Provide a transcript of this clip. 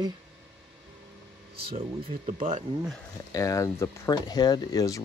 So we've hit the button and the print head is